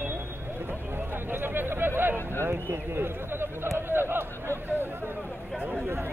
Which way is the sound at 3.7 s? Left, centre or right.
Right.